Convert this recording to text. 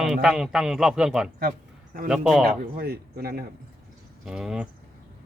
ตั้งรอบเครื่องก่อน ครับถ้ามัน แล้วก็ ยังดับอยู่ค่อยตัวนั้นนะครับ อืม